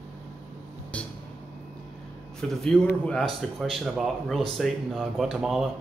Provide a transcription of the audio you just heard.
For the viewer who asked the question about real estate in Guatemala,